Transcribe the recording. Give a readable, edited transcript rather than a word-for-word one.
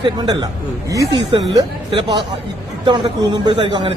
Statement അല്ല. ഈ സീസണിൽ ചിലപ്പോ ഇത്തവണത്തെ ക്രൂ മെമ്പേഴ്സ് ആയിരിക്കും അങ്ങനെ.